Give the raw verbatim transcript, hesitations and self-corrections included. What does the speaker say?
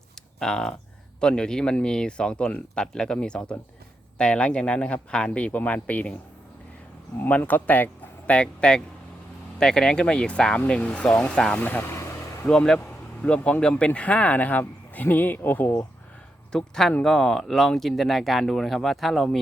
อ่าต้นอยู่ที่มันมีสองต้นตัดแล้วก็มีสองต้น แต่หลังจากนั้นนะครับ ผ่านไปอีกประมาณปีหนึ่ง มันเขาแตกแตกแตก แตกแขนงขึ้นมาอีกสามหนึ่งสองสามนะครับ รวมแล้วรวมของเดิมเป็นห้านะครับ ทีนี้โอ้โห ทุกท่านก็ลองจินตนาการดูนะครับ ว่าถ้าเรามี